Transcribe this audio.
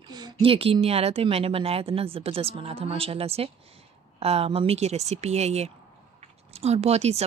यकीन नहीं आ रहा था मैंने बनाया, इतना ज़बरदस्त बना था माशाल्लाह से। मम्मी की रेसिपी है ये और बहुत ही।